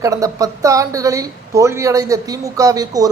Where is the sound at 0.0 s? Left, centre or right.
Centre.